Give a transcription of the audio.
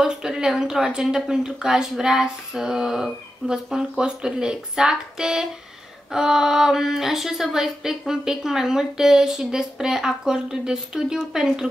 Costurile într-o agendă pentru că aș vrea să vă spun costurile exacte. Și o să vă explic un pic mai multe și despre acordul de studiu, pentru